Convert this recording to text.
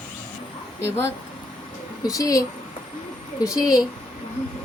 हे बघ खुशी खुशी.